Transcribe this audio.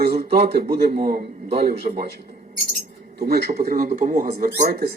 Результати будемо далі вже бачити. Тому, якщо потрібна допомога, звертайтеся.